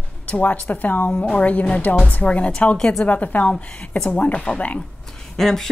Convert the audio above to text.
To watch the film, or even adults who are going to tell kids about the film. It's a wonderful thing. And I'm sure.